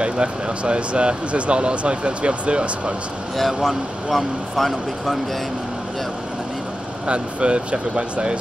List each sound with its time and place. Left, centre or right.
0.0 s speech: right
3.3 s speech: centre
7.1 s speech: right